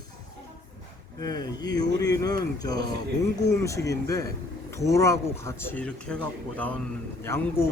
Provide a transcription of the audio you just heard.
네, 이 요리는 저 몽고 음식인데 돌하고 같이 이렇게 해갖고 나오는 양고.